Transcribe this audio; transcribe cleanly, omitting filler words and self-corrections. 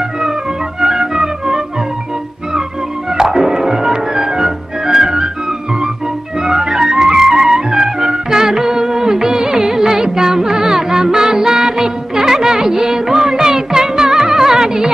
கருமுகிலை கமல மலரை கன இருளை கண்ணாடி.